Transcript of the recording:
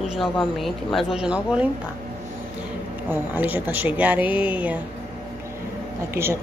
Novamente, mas hoje eu não vou limpar. Ó, ali já tá cheio de areia. Aqui já.